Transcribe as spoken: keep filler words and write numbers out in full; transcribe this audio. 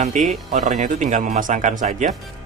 Nanti ownernya itu tinggal memasangkan saja.